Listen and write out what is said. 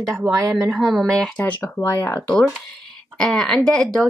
هواية منهم وما يحتاج هواية عطور. عنده.